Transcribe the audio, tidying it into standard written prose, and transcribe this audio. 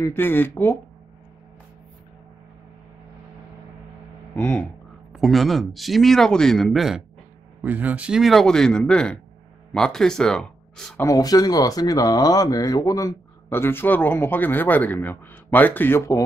띵 있고, 보면은 심이라고 돼 있는데, 보이세요? 심이라고 돼 있는데 막혀 있어요. 아마 옵션인 것 같습니다. 네, 요거는 나중에 추가로 한번 확인을 해봐야 되겠네요. 마이크 이어폰.